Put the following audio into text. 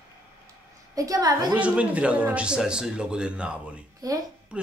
Perché vabbè, Ma pure su 23 allora non ci sta il logo del Napoli. Che? Pure.